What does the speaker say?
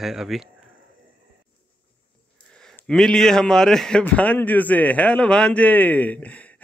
है अभी। मिलिए हमारे भांजू से। हेलो भांजे।